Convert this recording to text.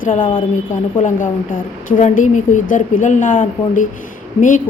వారు మీకు అనుకూలంగా ఉంటారు. చూడండి, మీకు ఇద్దరు పిల్లలు ఉన్నారనుకోండి, మీకు.